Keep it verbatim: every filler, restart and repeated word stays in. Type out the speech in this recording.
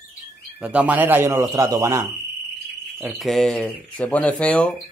De todas maneras, yo no los trato para nada. El que se pone feo.